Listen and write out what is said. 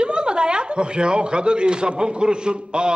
Olmadı hayatım. Oh ya o kadın insafın kurusun. Aa.